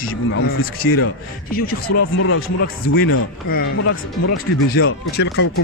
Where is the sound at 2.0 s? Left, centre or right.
Left.